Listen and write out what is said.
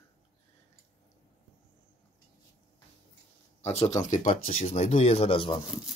A co tam w tej paczce się znajduje? Zaraz Wam.